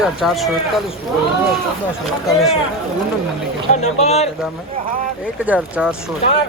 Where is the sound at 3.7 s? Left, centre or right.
Centre.